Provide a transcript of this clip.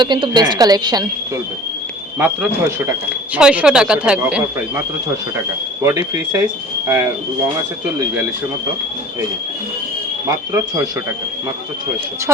কিন্তু best collection. চলবে মাত্র 600 টাকা। 600 টাকা থাকবে। অফার প্রাইস মাত্র 600 টাকা। Body free size, long আছে 40-42-এর মতো। এই যে মাত্র 600 টাকা, মাত্র 600।